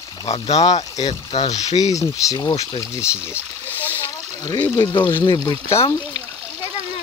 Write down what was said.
Вода – это жизнь всего, что здесь есть. Рыбы должны быть там.